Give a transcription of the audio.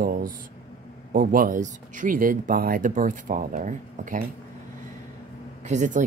Or was treated by the birth father, okay? Because it's like